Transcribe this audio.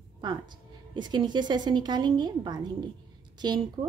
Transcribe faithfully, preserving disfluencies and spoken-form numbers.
पाँच। इसके नीचे से ऐसे निकालेंगे, बांधेंगे चेन को।